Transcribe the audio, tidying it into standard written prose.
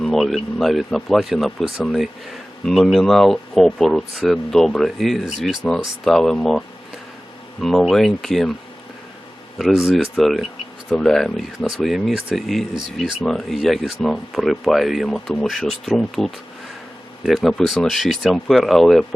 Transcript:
Нові. Навіть на платі написаний номінал опору. Це добре. І, звісно, ставимо новенькі резистори. Вставляємо їх на своє місце і, звісно, якісно припаюємо, тому що струм тут, як написано, 6 ампер, але